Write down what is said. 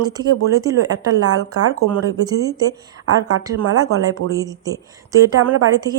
থেকে বলে দিল একটা লাল কার কোমরে বেঁধে দিতে আর কাঠের মালা গলায় পরিয়ে দিতে। তো এটা আমরা বাড়ি থেকে।